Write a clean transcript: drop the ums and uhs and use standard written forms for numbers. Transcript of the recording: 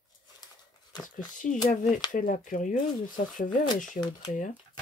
Parce que si j'avais fait la curieuse, ça se verrait chez Audrey. Hein.